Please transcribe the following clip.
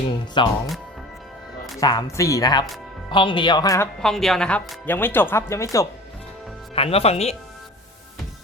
1 2 3 4นะครับ ห้องเดียวนะครับ ห้องเดียวนะครับ ยังไม่จบครับ ยังไม่จบ หันมาฝั่งนี้